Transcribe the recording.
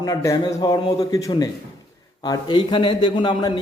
আপনার ড্যামেজ হওয়ার মতো কিছু নেই। আর এইখানে দেখুন আমরা।